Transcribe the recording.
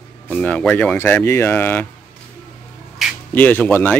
Mình quay cho bạn xem với Xuân Quỳnh nãy.